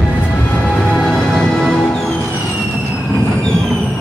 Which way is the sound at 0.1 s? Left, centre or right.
Left.